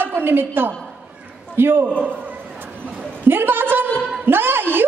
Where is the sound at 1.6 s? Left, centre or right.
Right.